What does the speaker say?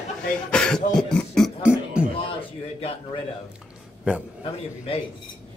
They told us how many laws you had gotten rid of. Yeah. How many have you made?